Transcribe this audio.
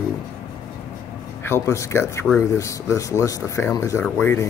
Help us get through this list of families that are waiting.